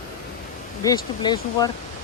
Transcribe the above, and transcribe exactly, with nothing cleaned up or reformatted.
Best place ઉપર.